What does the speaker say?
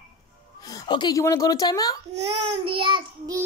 Okay, you want to go to timeout? Yes.